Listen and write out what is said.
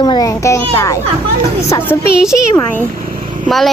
แมลงแกล้งตาย สัตว์สปีชีส์ใหม่ แมล